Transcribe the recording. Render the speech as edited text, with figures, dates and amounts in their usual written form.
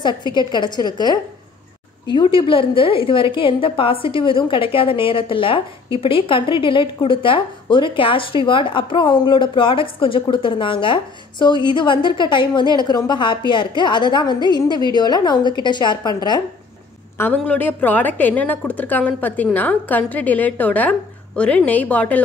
Certificate கிடச்சிருக்கு. யூடியூப்ல இருந்து இது வரைக்கும் எந்த பாசிட்டிவ் எதுவும் கிடைக்காத நேரத்தில் இப்படி கண்ட்ரி டிலைட் கொடுத்த ஒரு கேஷ் ரிவார்டு, அப்புறம் அவங்களோட ப்ராடக்ட்ஸ் கொஞ்சம் கொடுத்துருந்தாங்க. ஸோ இது வந்திருக்க டைம் வந்து எனக்கு ரொம்ப ஹாப்பியாக இருக்குது. அதை தான் வந்து இந்த வீடியோவில் நான் உங்ககிட்ட ஷேர் பண்ணுறேன். அவங்களுடைய ப்ராடக்ட் என்னென்ன கொடுத்துருக்காங்கன்னு பார்த்தீங்கன்னா, கண்ட்ரி டிலைட்டோட ஒரு நெய் பாட்டில்.